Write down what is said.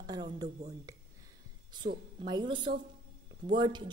Around the world. So Microsoft Word.